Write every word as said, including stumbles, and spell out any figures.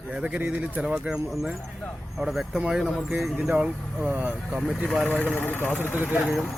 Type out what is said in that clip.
ഏതൊക്കെ രീതിയിൽ ചിലവാക്കണമെന്ന് അവിടെ വ്യക്തമായി നമുക്ക് ഇതിന്റെ ആൾ ആ, കമ്മിറ്റി ഭാരവാഹികൾ നമുക്ക് ക്ലാസ് എടുത്ത് തരികയും.